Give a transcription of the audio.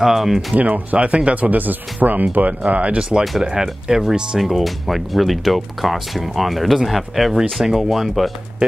You know, I think that's what this is from, but I just like that it had every single like really dope costume on there. It doesn't have every single one, but